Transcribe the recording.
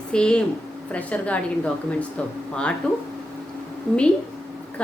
Same ఫ్రెషర్గా అడిగిన డాక్యుమెంట్స్తో పాటు మీ.